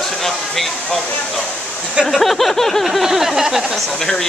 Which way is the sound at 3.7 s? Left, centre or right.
Centre.